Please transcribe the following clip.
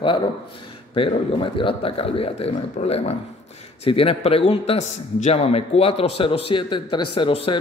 Claro, pero yo me tiro hasta acá, olvídate, no hay problema. Si tienes preguntas, llámame 407-300.